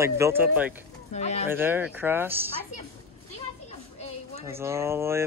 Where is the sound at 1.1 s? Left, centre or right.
Centre.